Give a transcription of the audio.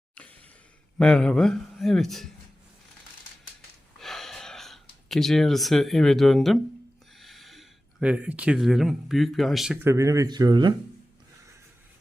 Merhaba. Evet. Gece yarısı eve döndüm. Ve kedilerim büyük bir açlıkla beni bekliyordu.